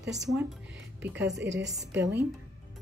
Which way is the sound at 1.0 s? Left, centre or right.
Centre.